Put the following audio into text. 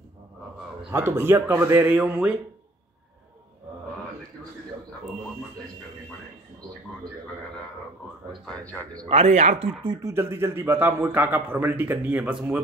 हाँ तो भैया कब दे रहे हो मुझे? अरे यार तू तू तू जल्दी जल्दी बता, मुझे का का फॉर्मेलिटी करनी है, बस मुझे।